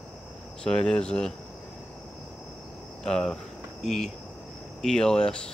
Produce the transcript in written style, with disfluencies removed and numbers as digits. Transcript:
So it is a EOS.